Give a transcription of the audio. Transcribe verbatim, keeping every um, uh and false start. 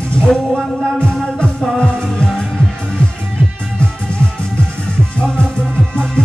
좋아한다는 말 덮어.